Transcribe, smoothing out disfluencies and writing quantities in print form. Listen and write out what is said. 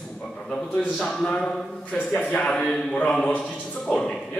Biskupa, prawda? Bo to jest żadna kwestia wiary, moralności czy cokolwiek, nie?